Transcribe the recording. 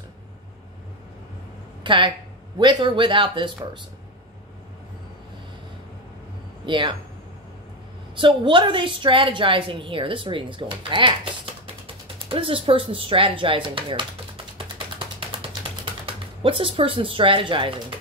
Okay? With or without this person. Yeah. So what are they strategizing here? This reading is going fast. What is this person strategizing here? What's this person strategizing?